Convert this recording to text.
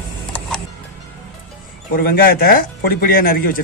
ஒரு வெங்காயத்தை பொடி பொடியாக நறுக்கி வச்சிருக்கேன்.